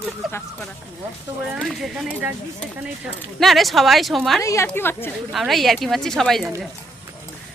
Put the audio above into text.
না রে, সবাই সমান। আমরা ইয়ার্কি মারছি, সবাই জানে।